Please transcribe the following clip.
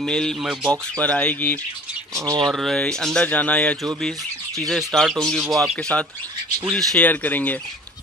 Mail box पर आएगी और अंदर जाना या जो भी चीज़ें स्टार्ट होंगी वो आपके साथ पूरी शेयर करेंगे।